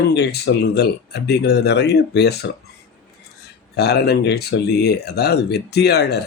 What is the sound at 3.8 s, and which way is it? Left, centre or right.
Speech, left.